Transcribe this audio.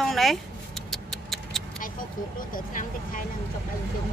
នេះ ហើយខុសគ្រូខ្លួនត្រូវឆ្នាំទៀតខែហ្នឹងចុះដៃជើង។